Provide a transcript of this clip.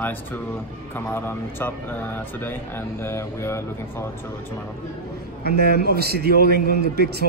Nice to come out on top today, and we are looking forward to tomorrow. And obviously the All England, the big tournament.